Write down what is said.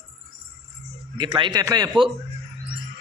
గిట్ల అయితే ఎట్లా చెప్పు?